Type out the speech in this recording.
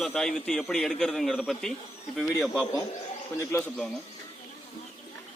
தாய் வித்து எப்படி எடுக்கிறதுங்கிறத பற்றி இப்போ வீடியோ பார்ப்போம். கொஞ்சம் க்ளோஸ் அப்ல வாங்க.